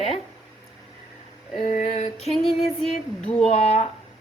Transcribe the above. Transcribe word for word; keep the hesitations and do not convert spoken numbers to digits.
Kendinizi dua.